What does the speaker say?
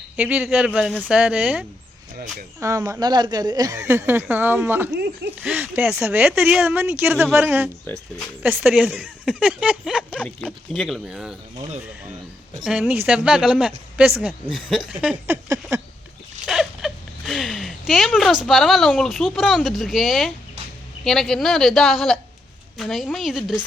எப்படி இருக்காரு பாருங்க சாரு. ஆமாம், நல்லா இருக்காரு. ஆமாம், பேசவே தெரியாத மாதிரி நிற்கிறத பாருங்க. பேச தெரியாது. பேச தெரியாது. இன்னைக்கு திங்கக்கிழமையா? இன்னைக்கு செவ்வாய்க்கிழமை. பேசுங்க. டேபிள் ரோஸ் பரவாயில்ல, உங்களுக்கு சூப்பராக வந்துட்டு இருக்கே. எனக்கு இன்னும் இது ஆகலை. எனக்கு இது ட்ரெஸ்.